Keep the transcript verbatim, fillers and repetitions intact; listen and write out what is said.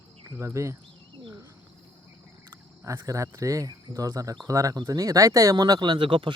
ভাবি, আজকে রাত্রে দরজাটা খোলা রাখুন তো নি, রাইতে মনে করলেন যে গপ্প।